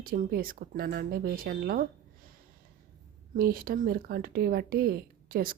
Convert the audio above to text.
చింపి వేసుకుంటున్నానండి బేసన్లో. మీ ఇష్టం, మీరు క్వాంటిటీ బట్టి చేసుకో.